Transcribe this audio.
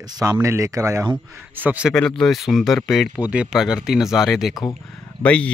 सामने लेकर आया हूँ। सबसे पहले तो सुंदर पेड़ पौधे, प्रकृति नज़ारे देखो भाई।